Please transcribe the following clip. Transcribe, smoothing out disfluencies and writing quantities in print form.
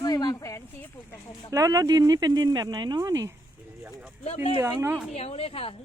ช่วยวางแผนชี้ปลูกตะคมตะ แล้วดินนี้เป็นดินแบบไหนเนาะนี่ เริ่ม ดินเหลืองเนาะ เหนียวเลยค่ะ